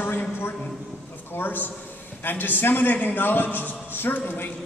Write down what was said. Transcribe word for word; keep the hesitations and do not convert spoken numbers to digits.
Very important, of course, and disseminating knowledge is certainly.